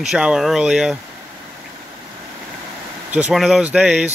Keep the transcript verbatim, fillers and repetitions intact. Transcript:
Shower earlier. Just one of those days.